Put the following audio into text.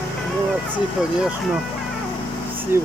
Ну, а ці, звісно, всі.